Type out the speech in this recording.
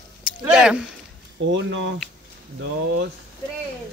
3. 1, 2, 3.